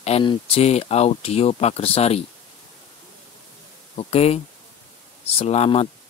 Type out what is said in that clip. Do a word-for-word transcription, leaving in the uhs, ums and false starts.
N J Audio Pagersari. Oke, selamat.